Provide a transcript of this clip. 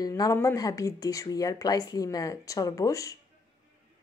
نرممها بيدي شوية البلايص اللي ما تشربوش.